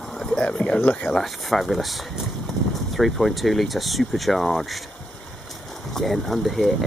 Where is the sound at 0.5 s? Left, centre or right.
Left.